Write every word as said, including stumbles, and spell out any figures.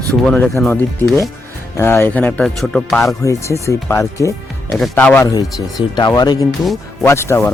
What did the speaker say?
সুবর্ণরেখা নদীর তীরে এখানে একটা ছোট পার্ক হয়েছে, সেই পার্কে একটা টাওয়ার হয়েছে, সেই টাওয়ারে কিন্তু ওয়াচ টাওয়ার।